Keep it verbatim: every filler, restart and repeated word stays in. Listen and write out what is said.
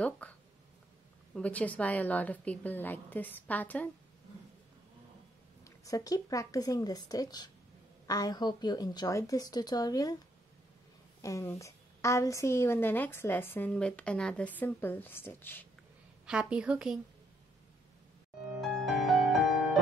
Look, which is why a lot of people like this pattern. So keep practicing the stitch. I hope you enjoyed this tutorial, and I will see you in the next lesson with another simple stitch. Happy hooking!